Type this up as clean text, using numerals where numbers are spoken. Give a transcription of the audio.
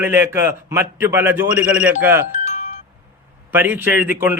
മറ്റു പല ജോലികളിലേക്ക് പരീക്ഷ എഴുതിക്കൊണ്ട്.